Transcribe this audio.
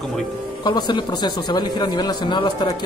Como ahorita. ¿Cuál va a ser el proceso? ¿Se va a elegir a nivel nacional? ¿Va a estar aquí?